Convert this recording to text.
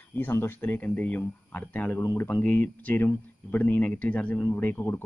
ഈ സന്തോഷത്തിലേക്ക് എന്ത് ചെയ്യും? അടുത്ത ആളുകളും കൂടി പങ്കുചേരും. ഇവിടുന്ന് ഈ നെഗറ്റീവ് ചാർജ് ഇവിടേക്ക് കൊടുക്കും.